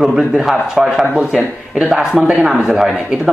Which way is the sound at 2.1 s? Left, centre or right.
Centre.